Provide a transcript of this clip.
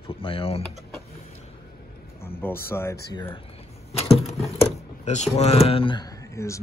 Put my own on both sides here. This one is